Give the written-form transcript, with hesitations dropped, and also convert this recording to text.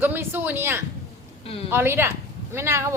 ก็ไม่สู้เนี่ย ออริสอ่ะไม่น่าเขา